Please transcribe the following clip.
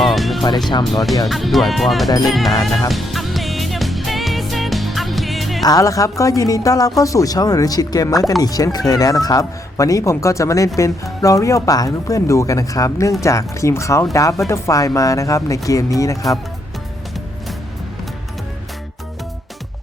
ไม่ค่อยได้ช่ำลอเรียวด้วยเพราะว่าไม่ได้เล่นนานนะครับ เอาละครับก็ยินดีต้อนรับเข้าสู่ช่องอนุชิตเกมเมอร์กันอีกเช่นเคยแล้วนะครับ วันนี้ผมก็จะมาเล่นเป็นลอเรียลป่าให้เพื่อนๆดูกันนะครับ เนื่องจากทีมเขา draft บัตเตอร์ฟลายมานะครับในเกมนี้นะครับ